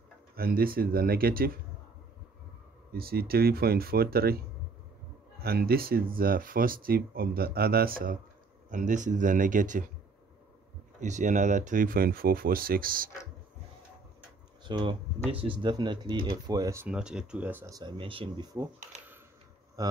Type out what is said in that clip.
And this is the negative. You see 3.43, and this is the positive of the other cell, and this is the negative. You see another 3.446. So this is definitely a 4S, not a 2S, as I mentioned before.